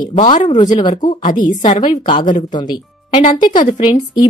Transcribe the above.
వారం రోజుల వరకు అది సర్వైవ్ కాగలుగుతుంది. అండ్ అంతేకాదు ఫ్రెండ్స్, ఈ